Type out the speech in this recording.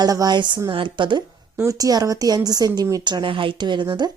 ആളുടെ വയസ്സ് 40, 165 സെന്റിമീറ്ററാണ് ഹൈറ്റ് വരുന്നത്.